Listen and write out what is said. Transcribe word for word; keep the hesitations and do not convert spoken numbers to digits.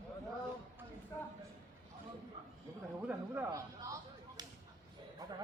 해보자, 해보자, 해보자. 가자.